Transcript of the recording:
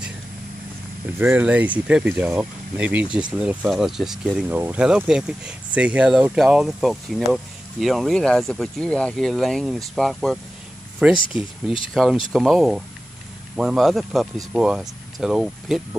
But very lazy Peppy dog. Maybe he's just a little fella just getting old. Hello, Peppy. Say hello to all the folks. You know, you don't realize it, but you're out here laying in the spot where Frisky, we used to call him Skamol, one of my other puppies was, that old pit bull.